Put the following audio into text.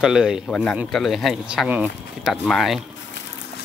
ก็เลยวันนั้นก็เลยให้ช่างที่ตัดไม้